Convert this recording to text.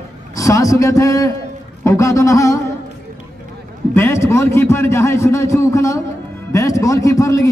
सासुगते ओका दो नहा बेस्ट गोलकीपर जहां सुना चू खना बेस्ट गोलकीपर लगी।